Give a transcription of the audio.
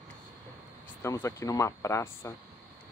Estamos aqui numa praça.